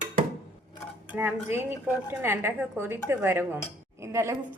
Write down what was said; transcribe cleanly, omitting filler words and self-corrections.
நாம் ஜீனி போட்டு நன்றாக கொதித்து வரவும். இந்த அளவு.